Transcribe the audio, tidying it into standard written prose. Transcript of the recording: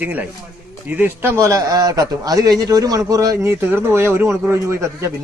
ഇത് ഇഷ്ടം പോലെ കത്തും. അത് കഴിഞ്ഞിട്ട് ഒരു മണിക്കൂർ ഇനി തീർന്നു പോയാൽ ഒരു മണിക്കൂർ കഴിഞ്ഞ് പോയി കത്തിച്ചാൽ പിന്നെ.